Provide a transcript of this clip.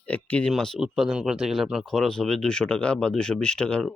1 KG মাছ উৎপাদন করতে গেলে আপনার খরচ হবে 200 টাকা বা 220 টাকার।